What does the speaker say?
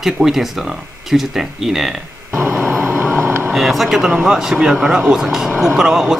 結構いい点数だな。90点。いいね。さっきやったのが渋谷から大崎。ここからは大